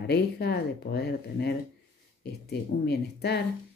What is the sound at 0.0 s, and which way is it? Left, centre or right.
Speech, left.